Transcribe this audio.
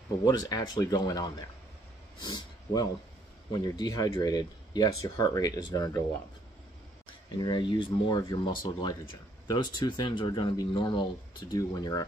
But what is actually going on there? Well, when you're dehydrated, yes, your heart rate is going to go up, and you're going to use more of your muscle glycogen. Those two things are going to be normal to do when you're